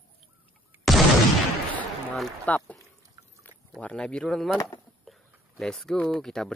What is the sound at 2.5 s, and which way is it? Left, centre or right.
Speech, left.